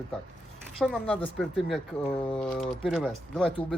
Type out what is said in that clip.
Так. Що нам треба перед тим, як перевезти? Давайте.